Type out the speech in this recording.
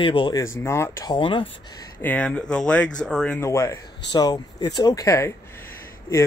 Table is not tall enough and the legs are in the way. So it's okay if